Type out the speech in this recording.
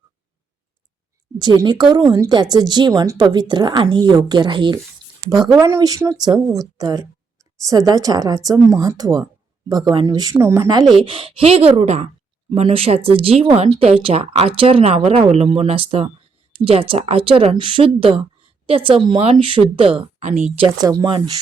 जेणेकरून त्याचं जीवन पवित्र आणि योग्य राहील. भगवान विष्णूचं उत्तर. सदाचाराचं महत्त्व. भगवान विष्णू म्हणाले, हे गरुडा, मनुष्याचं जीवन त्याच्या आचरणावर अवलंबून असतं. ज्याचं आचरण शुद्ध त्याचं मन शुद्ध आणि ज्याचं मन